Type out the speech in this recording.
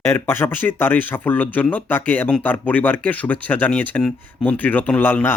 এর পাশাপাশি তার এই সাফল্যের জন্য তাকে এবং তার পরিবারকে শুভেচ্ছা জানিয়েছেন মন্ত্রী রতনলাল নাথ।